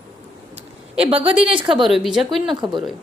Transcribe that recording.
એ ભગવતીને જ ખબર હોય, બીજા કોઈને ન ખબર હોય.